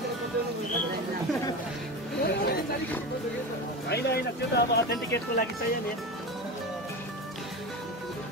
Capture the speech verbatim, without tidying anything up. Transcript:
होइन होइन, त्यो त अब अथेन्टिकेटको लागि चाहियो नि।